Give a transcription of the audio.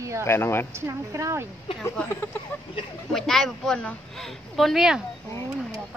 តែហ្នឹងមែន ឆ្នាំក្រោយ មិនដែរប្រពន្ធណោះ ប្រពន្ធវាអូយងាប់។